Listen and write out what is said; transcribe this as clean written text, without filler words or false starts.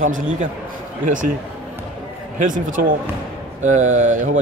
Frem til liga, vil jeg sige. Helst inden for 2 år. Jeg håber,